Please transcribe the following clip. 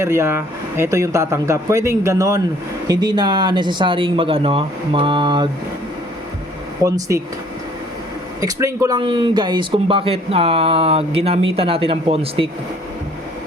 Area, ito yung tatanggap. Pwedeng ganon. Hindi na necessarying mag pawn stick. Explain ko lang, guys, kung bakit ginamitan natin ng pawn stick.